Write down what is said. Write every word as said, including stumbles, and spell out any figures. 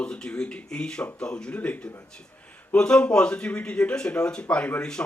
Positivity এই সপ্তাহ জুড়ে দেখতে পাচ্ছি। প্রথম পজিটিভিটি যেটা, সেটা হচ্ছে পারিবারিক।